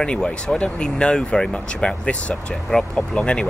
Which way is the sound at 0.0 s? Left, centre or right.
Centre.